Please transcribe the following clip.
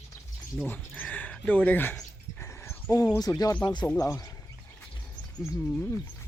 ดู ดูเลยครับ โอ้โหสุดยอดมากสงเรา อือหือ